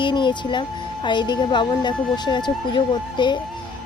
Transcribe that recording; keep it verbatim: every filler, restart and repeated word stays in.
নিয়েছিলাম। আর এদিকে বাবন দেখো বসে গেছে পুজো করতে।